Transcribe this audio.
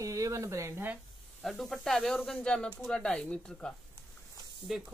A1 brand है। और दुपट्टा है ऑर्गेंजा में पूरा 2.5 मीटर का। देखो।